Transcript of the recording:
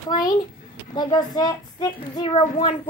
Plane that goes set 601.